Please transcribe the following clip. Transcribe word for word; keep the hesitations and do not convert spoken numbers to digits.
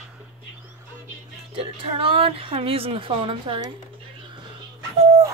Did it turn on? I'm using the phone, I'm sorry.